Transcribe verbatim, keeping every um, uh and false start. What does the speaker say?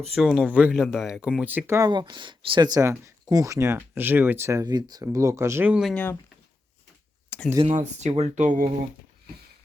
Все воно виглядає. Кому цікаво, вся ця кухня живиться від блока живлення дванадцятивольтового.